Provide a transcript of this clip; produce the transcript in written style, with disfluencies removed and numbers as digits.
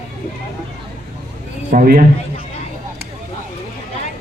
पाहूया.